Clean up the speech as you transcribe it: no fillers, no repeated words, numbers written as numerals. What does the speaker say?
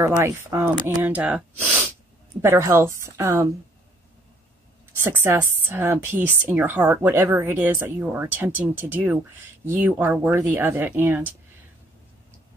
Life and better health, success, peace in your heart, whatever it is that you are attempting to do, you are worthy of it. And